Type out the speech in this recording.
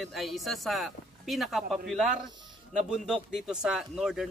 Ay isa sa pinaka-popular na bundok dito sa Northern.